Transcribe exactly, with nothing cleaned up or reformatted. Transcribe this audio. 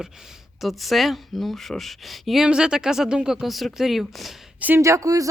То це, ну що ж, U M Z така задумка конструкторів. Всім дякую за.